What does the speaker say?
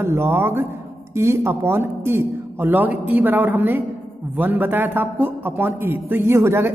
Log e upon e, और log e बराबर हमने 1 बताया था आपको अपॉन ई, तो ये हो जाएगा।